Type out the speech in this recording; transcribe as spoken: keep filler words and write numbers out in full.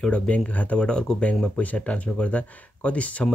एउटा ब्याङ्क खाताबाट अर्को ब्याङ्कमा पैसा ट्रान्सफर गर्दा कतिसम्म।